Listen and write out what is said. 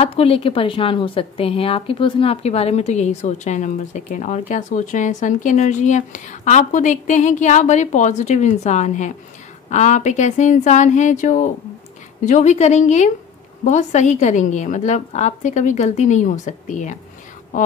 को लेके परेशान हो सकते हैं। आपके पर्सन आपके बारे में तो यही सोच रहे हैं नंबर सेकंड। और क्या सोच रहे हैं? सन की एनर्जी है। आपको देखते हैं कि आप बड़े पॉजिटिव इंसान हैं, आप एक ऐसे इंसान हैं जो भी करेंगे बहुत सही करेंगे, मतलब आपसे कभी गलती नहीं हो सकती है।